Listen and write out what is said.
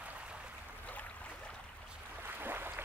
(no speech)